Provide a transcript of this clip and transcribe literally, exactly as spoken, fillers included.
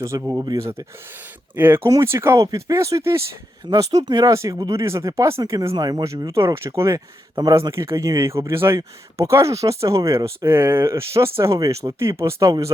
Забув обрізати. Е, Кому цікаво, підписуйтесь. Наступний раз, як буду різати пасинки, не знаю, може, вівторок чи коли, там раз на кілька днів я їх обрізаю, покажу, що з цього вирос, е, що з цього вийшло. Ті поставлю.